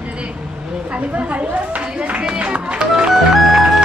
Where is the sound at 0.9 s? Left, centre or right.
Right.